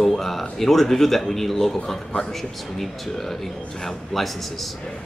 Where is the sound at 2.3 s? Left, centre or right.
Centre.